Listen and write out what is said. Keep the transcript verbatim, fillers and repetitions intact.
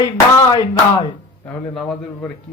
নাই, নাই। তাহলে নামাজের ব্যাপারে কি?